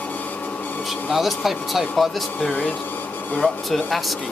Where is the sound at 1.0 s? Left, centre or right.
Centre.